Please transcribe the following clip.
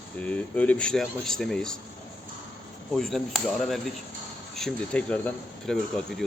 Öyle bir şey de yapmak istemeyiz. O yüzden bir süre ara verdik. Şimdi tekrardan pre-workout.